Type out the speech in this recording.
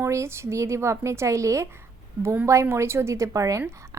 মরিচ দিয়ে দিব, আপনি চাইলে বোম্বাই মরিচও দিতে পারেন।